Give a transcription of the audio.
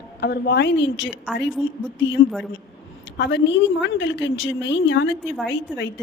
அவர் வாயினின்று அறிவும் புத்தியும் வரும். அவர் நீதிமான்களுக்கென்று மெய் ஞானத்தை வைத்து.